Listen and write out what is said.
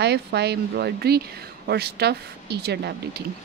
Fi embroidery और stuff each and everything.